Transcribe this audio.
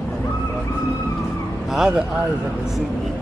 I have an eye for the city.